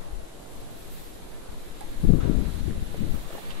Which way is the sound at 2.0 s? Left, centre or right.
Left.